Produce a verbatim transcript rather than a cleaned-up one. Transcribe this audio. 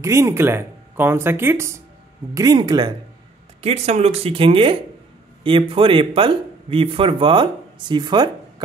Green colour. कौन सा kids? Green colour. Kids हम लोग सीखेंगे A for apple, B for ball, C for.